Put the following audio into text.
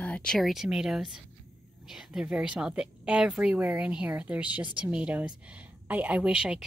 Cherry tomatoes. They're very small. Everywhere in here, there's just tomatoes. I wish I